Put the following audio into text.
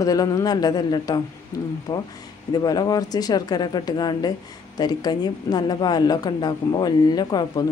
കൂടുതലൊന്നും നല്ലതല്ല കേട്ടോ. അപ്പോൾ ഇതുപോലെ കുറച്ച് ശർക്കര ഒക്കെ ഇട്ടുകാണ്ട് തരിക്കഞ്ഞി നല്ല പാലിലൊക്കെ ഉണ്ടാക്കുമ്പോൾ വലിയ കുഴപ്പമൊന്നും.